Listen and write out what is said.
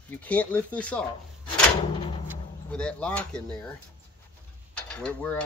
You can't lift this up with that lock in there. We're